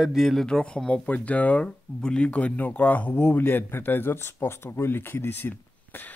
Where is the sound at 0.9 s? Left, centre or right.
Left.